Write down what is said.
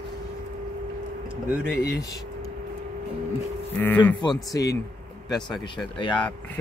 Würde ich 5 von 10 besser geschätzt. Ja.